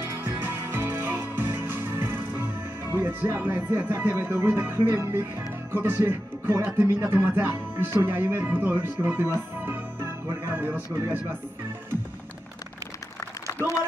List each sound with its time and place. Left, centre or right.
0.1 s music: right
2.9 s speech: right
7.2 s music: right
8.5 s speech: right
9.0 s music: right
13.5 s a sound: left